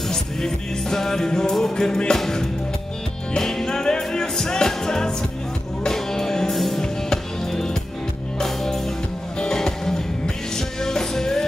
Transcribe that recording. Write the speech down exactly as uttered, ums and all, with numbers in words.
Stegni stari roker meh in naredi vse za smeh. Mešajo se.